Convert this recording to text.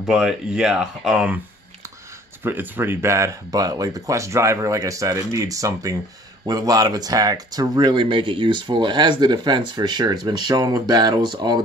But yeah, it's pretty bad. But like the Quest Driver, like I said, it needs something with a lot of attack to really make it useful. It has the defense for sure. It's been shown with battles, all the